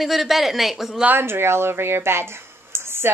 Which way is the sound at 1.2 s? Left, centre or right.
Right.